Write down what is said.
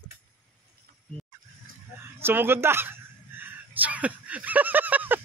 Sumugod na.